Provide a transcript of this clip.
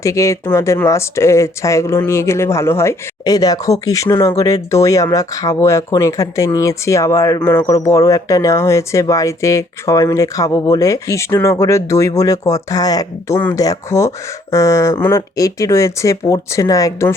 থেকে তোমাদের মাস্ট ছায়াগুলো নিয়ে গেলে ভালো হয়। এই দেখো কৃষ্ণনগরের দই আমরা খাবো এখন, এখান থেকে নিয়েছি। আবার মনে করো বড় একটা নেওয়া হয়েছে, বাড়িতে সবাই মিলে খাবো বলে। কৃষ্ণনগরের দই বলে কথা, একদম দেখো মনে এটি রয়েছে, পড়ছে না একদম।